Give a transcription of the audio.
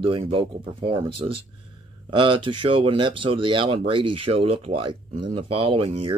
Doing vocal performances to show what an episode of the Alan Brady Show looked like. And then the following year,